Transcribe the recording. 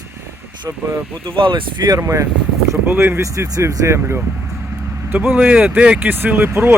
Щоб будувались ферми, щоб були інвестиції в землю. То були деякі сили проти.